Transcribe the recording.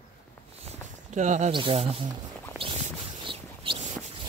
Da da da.